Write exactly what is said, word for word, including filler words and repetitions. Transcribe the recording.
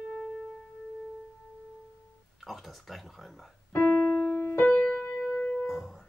Auch das gleich noch einmal. Und.